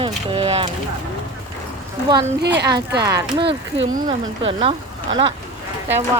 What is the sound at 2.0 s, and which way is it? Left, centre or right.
Speech, centre.